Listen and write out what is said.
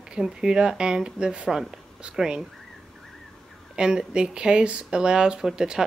computer and the front screen. And the case allows for the touch.